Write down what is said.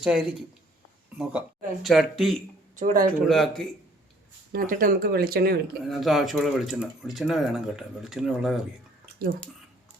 ആയിരിക്കും, നോക്കാം. ചട്ടി ചൂടായിട്ട് ചൂടാക്കി. അതിനകത്തിട്ട് നമുക്ക് വെളിച്ചെണ്ണ ഒഴിക്കാം. അതിനകത്ത് ആവശ്യമുള്ള വെളിച്ചെണ്ണ വേണം കേട്ടോ. വെളിച്ചെണ്ണ ഉള്ള കറി. അയ്യോ.